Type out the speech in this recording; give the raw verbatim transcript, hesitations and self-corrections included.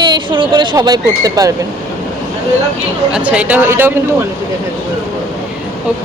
শুরু করে সবাই পড়তে পারবেন। আচ্ছা, এটা এটাও কিন্তু। ওকে।